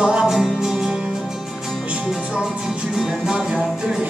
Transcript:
Loving you. I should talk to you when I got there.